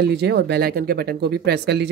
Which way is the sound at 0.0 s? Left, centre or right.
Right.